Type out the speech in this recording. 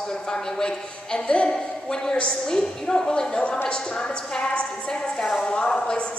going to find me awake. And then when you're asleep, you don't really know how much time has passed, and Santa's got a lot of places.